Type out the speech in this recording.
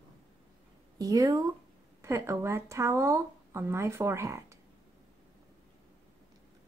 You put a wet towel on my forehead.